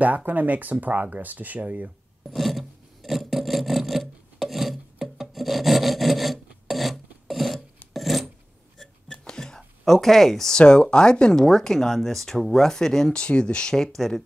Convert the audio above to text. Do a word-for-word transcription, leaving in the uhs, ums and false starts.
Back when I make some progress to show you. Okay, so I've been working on this to rough it into the shape that it